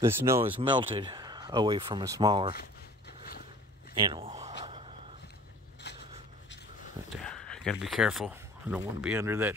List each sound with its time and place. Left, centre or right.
0.0 s speech: centre
4.0 s gasp: centre
5.9 s a sound: left
7.2 s speech: centre